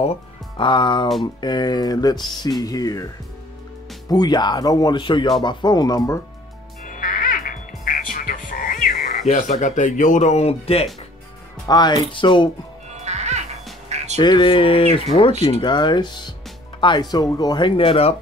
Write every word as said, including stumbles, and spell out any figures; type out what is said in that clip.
Um, and let's see here. Booyah. I don't want to show y'all my phone number. Answer the phone, you must. Yes, I got that Yoda on deck. All right, so it is working, guys. All right, so we're gonna hang that up.